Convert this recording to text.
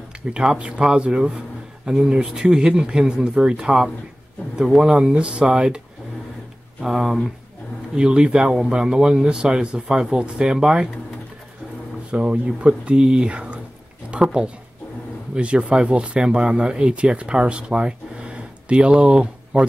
Your tops are positive, and then there's two hidden pins on the very top. The one on this side, you leave that one, but on the one on this side is the 5-volt standby. So you put the purple is your 5-volt standby on that ATX power supply. The yellow, or